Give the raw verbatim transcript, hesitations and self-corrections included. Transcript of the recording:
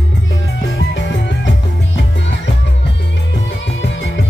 (no speech)